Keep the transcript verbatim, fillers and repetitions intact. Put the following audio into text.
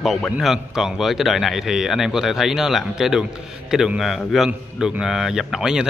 Bầu bỉnh hơn. Còn với cái đời này thì anh em có thể thấy nó làm cái đường cái đường gân, đường dập nổi như thế.